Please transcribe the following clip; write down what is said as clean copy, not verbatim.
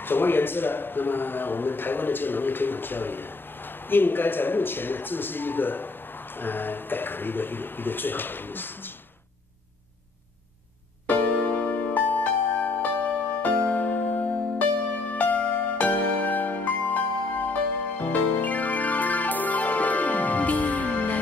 总而言之呢，那么我们台湾的这个农业推广教育呢，应该在目前呢，正是一个改革的一个最好的一个时机。